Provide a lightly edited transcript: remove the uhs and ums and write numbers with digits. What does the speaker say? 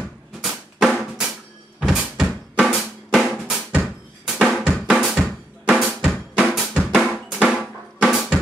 (no speech)